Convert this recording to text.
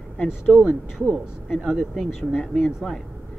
and stolen tools and other things from that man's life.